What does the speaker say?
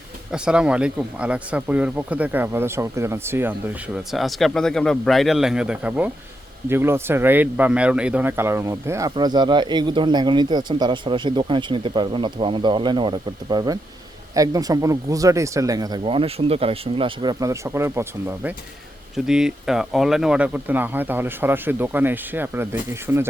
আসসালামু আলাইকুম, আল-আকসা পরিবারের পক্ষ থেকে আপনাদের সকলকে জানাচ্ছি আন্তরিক শুভেচ্ছা। আজকে আপনাদেরকে আমরা ব্রাইডাল লেহেঙ্গা দেখাবো, যেগুলো হচ্ছে রেড বা মেরুন এই ধরনের কালারের মধ্যে। আপনারা যারা এই ধরনের লেহেঙ্গা নিতে যাচ্ছেন তারা সরাসরি দোকানে এসে নিতে পারবেন অথবা আমাদের অনলাইনে অর্ডার করতে পারবেন। একদম সম্পূর্ণ গুজরাটি স্টাইল লেহেঙ্গা থাকবে। অনেক সুন্দর কালেকশনগুলো, আশা করি আপনাদের সকলের পছন্দ হবে। যদি অনলাইনে অর্ডার করতে না হয় তাহলে সরাসরি দোকানে এসে আপনারা দেখে শুনে।